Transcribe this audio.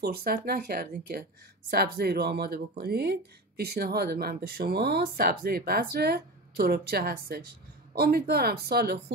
فرصت نکردین که سبزه رو آماده بکنید، پیشنهاد من به شما سبزه بذر تربچه هستش. امیدوارم سال خوب.